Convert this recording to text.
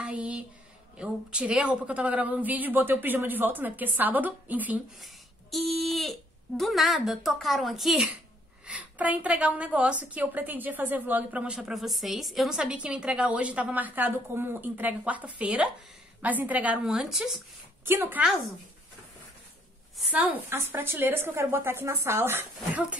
Aí eu tirei a roupa que eu tava gravando um vídeo, botei o pijama de volta, né? Porque é sábado, enfim. E do nada tocaram aqui pra entregar um negócio que eu pretendia fazer vlog pra mostrar pra vocês. Eu não sabia que iam entregar hoje, tava marcado como entrega quarta-feira, mas entregaram antes, que no caso são as prateleiras que eu quero botar aqui na sala.